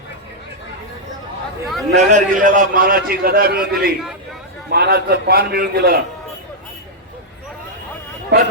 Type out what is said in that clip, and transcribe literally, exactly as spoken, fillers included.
नगर जिल्ह्याला मानाची गदा मिळवून दिली, मानाचं पान मिळवून दिलं. पण.